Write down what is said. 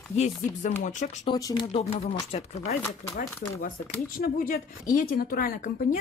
Есть зип-замочек, что очень удобно, вы можете открывать, закрывать, все у вас отлично будет. И эти натуральные компоненты.